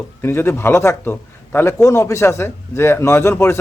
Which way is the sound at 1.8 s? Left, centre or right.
Left.